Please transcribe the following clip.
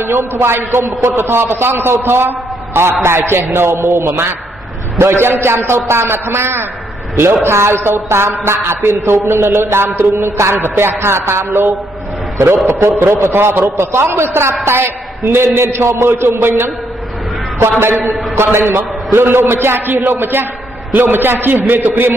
ញោមថ្វាយអង្គមពុទ្ធពធប្រសង្ឃសូត្រធម៌អត់ដែលចេះណូមោមួយម៉ាត់បើអញ្ចឹងចាំសូត្រតាមអាត្មាលោកថាឲ្យសូត្រតាមដាក់អាទៀនធូបនឹងនៅលើដើមទ្រូងនឹងកាន់សាពះថាតាមលោកគោរពពុទ្ធគោរពពធគោរពព្រះសង្ឃវាស្រាប់តែនេនឈរមើលជុំវិញហ្នឹងគាត់ដេញមកលោកម្ចាស់ជៀសលោកម្ចាស់លោកម្ចាស់ជៀសមានសង្គ្រាម។